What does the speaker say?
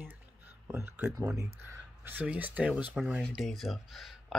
Well, good morning. So yesterday was one of my days off.